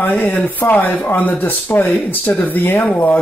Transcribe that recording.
IN5 on the display instead of the analog